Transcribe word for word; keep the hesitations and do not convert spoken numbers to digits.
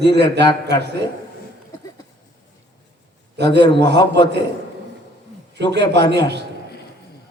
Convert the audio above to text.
দিলে দাগ কাটছে, তাদের মহব্বতে চোখে পানি আসছে।